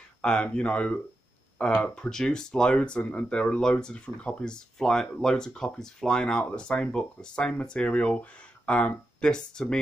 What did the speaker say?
You know, produced loads, and there are loads of different copies, loads of copies flying out of the same book, the same material. This to me